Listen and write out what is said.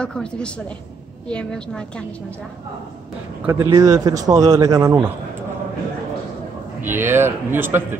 Að komast í fyrsta sæti. Ég er mjög svona keppnismanneskja. Hvernig líður þér fyrir smáþjóðleikana núna? Ég er mjög spenntur.